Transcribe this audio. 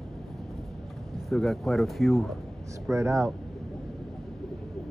Still got quite a few spread out.